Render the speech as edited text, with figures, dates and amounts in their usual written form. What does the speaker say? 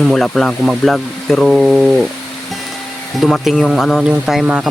Mula pa lang ako mag-vlog, pero dumating yung ano, yung time, mga.